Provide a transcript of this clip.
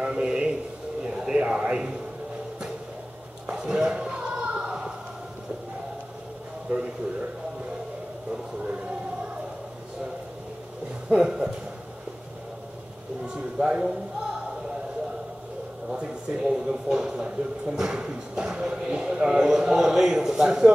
I mean, ain't, yeah, they alright. See that? 33, right? So this is where you need. Can you see this back on me? If I take the tape over, it's gonna fall into like 20 different pieces. All the layers of the back.